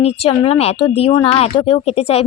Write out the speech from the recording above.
নিচ্ছে। আমি বললাম এত দিও না, এত কেউ খেতে চাইবে।